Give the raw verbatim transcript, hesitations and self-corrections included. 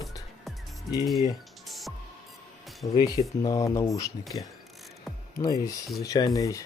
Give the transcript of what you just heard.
І вихід на наушники. Ну і звичайний.